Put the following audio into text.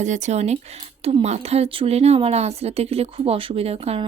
আছে অনেক। তো মাথার চুলে না আমার আঁচড়াতে গেলে খুব অসুবিধা, কারণ।